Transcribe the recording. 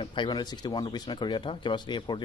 561 rupees में खरीदा था। कैपेसिटी है 40।